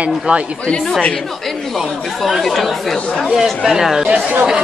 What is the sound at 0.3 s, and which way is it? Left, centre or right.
Speech, right.